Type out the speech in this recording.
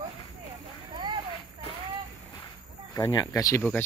Banyak gazebo-gazebo.